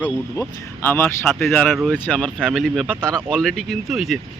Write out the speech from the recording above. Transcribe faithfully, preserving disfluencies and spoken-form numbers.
উঠবো। আমার সাথে যারা রয়েছে আমার ফ্যামিলি মেম্বার, তারা অলরেডি কিন্তু এই যে।